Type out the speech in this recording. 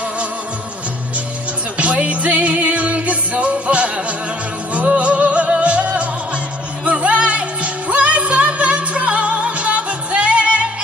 The waiting is over. Whoa. Rise, rise up and throne over there.